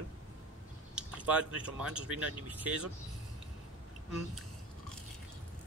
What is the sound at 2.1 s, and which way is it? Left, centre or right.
Speech, right.